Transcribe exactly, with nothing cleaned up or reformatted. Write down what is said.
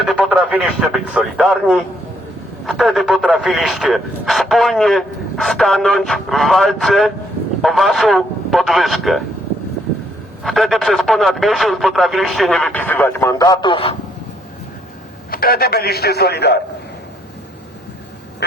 Wtedy potrafiliście być solidarni, wtedy potrafiliście wspólnie stanąć w walce o waszą podwyżkę. Wtedy przez ponad miesiąc potrafiliście nie wypisywać mandatów. Wtedy byliście solidarni.